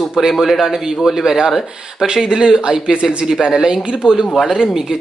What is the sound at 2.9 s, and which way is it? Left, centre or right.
Speech, right.